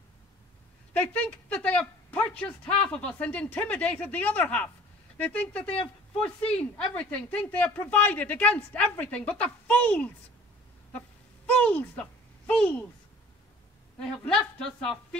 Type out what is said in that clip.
They think that they have purchased half of us and intimidated the other half. They think that they have foreseen everything, think they have provided against everything, but the fools, the fools, the fools! They have left us our